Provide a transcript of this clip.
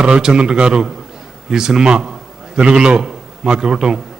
రవిచంద్రన్ గారు ఈ సినిమా తెలుగులో మాకు ఇవ్వటం.